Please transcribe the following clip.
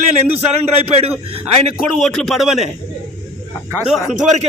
ఎందుకు సరెండర్ అయిపోయాడు? ఆయనకు కూడా ఓట్లు పడవనే. అంతవరకు.